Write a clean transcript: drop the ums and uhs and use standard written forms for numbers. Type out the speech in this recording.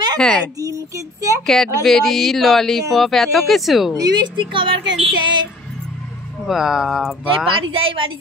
হ্যাঁ। ডিম কিনছে, ক্যাডবেরি, ললিপপ, এত কিছু, লিপস্টিক কভার কিনছে। বাবা। বাড়ি যাই, বাড়ি।